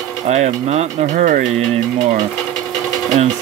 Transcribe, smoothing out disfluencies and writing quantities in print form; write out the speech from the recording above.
I am not in a hurry anymore. And